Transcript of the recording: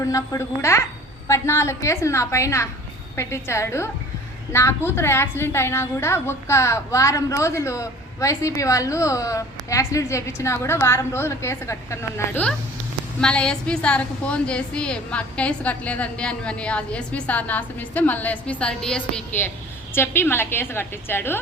ఉన్నప్పుడు కూడా 14 కేసులు నా పైన పెట్టించాడు. నా కూతురు యాక్సిడెంట్ అయినా కూడా ఒక్క వారం రోజులు వైసీపీ వాళ్ళు యాక్సిడెంట్ చేయించినా కూడా వారం రోజులు కేసు కట్టుకుని ఉన్నాడు. మళ్ళీ ఎస్పీ సార్కు ఫోన్ చేసి మాకు కేసు కట్టలేదండి అని ఎస్పీ సార్ని ఆశ్రమిస్తే మళ్ళీ ఎస్పీ సార్ డిఎస్పీకి చెప్పి మళ్ళీ కేసు కట్టించాడు.